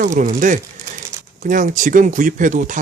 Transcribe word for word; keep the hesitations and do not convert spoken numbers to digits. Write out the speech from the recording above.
그러는데 그냥 지금 구입해도 다.